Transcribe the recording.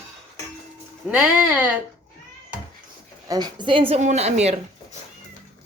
Net! Si Enzo muna, Amir.